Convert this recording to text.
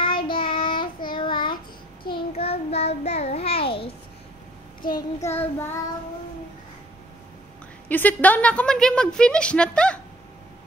Jingle bell bell, hey. Jingle bell. You sit down na. Come on, kay mag-finish na ta.